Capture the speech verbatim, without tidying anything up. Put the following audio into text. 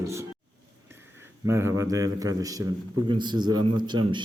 Merhaba değerli kardeşlerim. Bugün sizlere anlatacağım